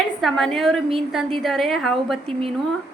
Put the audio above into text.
Friends, ನಮ್ಮ ಮನೆಯವರು ಮೀನು ತಂದಿದ್ದಾರೆ, ಹಾವು ಬತ್ತಿ ಮೀನು.